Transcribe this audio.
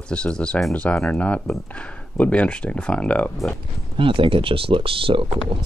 If this is the same design or not, but it would be interesting to find out. But I think it just looks so cool.